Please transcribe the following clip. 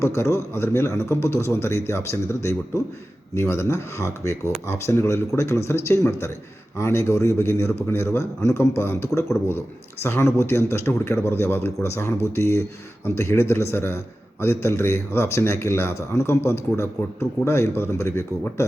ನಿರೂಪಕರು ಅದರ ಮೇಲೆ ಅನುಕಂಪ ತೋರಿಸುವಂಥ ರೀತಿಯ ಆಪ್ಷನ್ ಇದ್ದರೆ ದಯವಿಟ್ಟು ನೀವು ಅದನ್ನು ಹಾಕಬೇಕು. ಆಪ್ಷನ್ಗಳಲ್ಲಿ ಕೂಡ ಕೆಲವೊಂದು ಸರಿ ಚೇಂಜ್ ಮಾಡ್ತಾರೆ. ಆಣೆ ಗೌರಿ ಬಗ್ಗೆ ನಿರೂಪಕನಿರುವ ಅನುಕಂಪ ಅಂತ ಕೂಡ ಕೊಡ್ಬೋದು. ಸಹಾನುಭೂತಿ ಅಂತಷ್ಟೇ ಹುಡುಕಾಡಬಾರ್ದು ಯಾವಾಗಲೂ ಕೂಡ. ಸಹಾನುಭೂತಿ ಅಂತ ಹೇಳಿದ್ರಲ್ಲ ಸರ್, ಅದಿತ್ತಲ್ರಿ, ಅದು ಆಪ್ಷನ್ ಯಾಕಿಲ್ಲ, ಅಥವಾ ಅನುಕಂಪ ಅಂತ ಕೂಡ ಕೊಟ್ಟರು ಕೂಡ ಏನಪ್ಪ ಅದನ್ನು ಬರೀಬೇಕು ಒಟ್ಟು.